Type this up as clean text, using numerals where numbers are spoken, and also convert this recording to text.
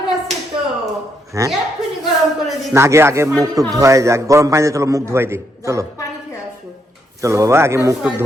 আছে তো। হ্যাঁ? এক্ষুনি গরম করে দিচ্ছি। না, আগে আগে মুখ টুক ধোয়াই যাক, গরম পানিতে চলো মুখ ধোয়াই দিই, চলো। পানি খেয়ে আসো। চলো বাবা, আগে মুখ টুক।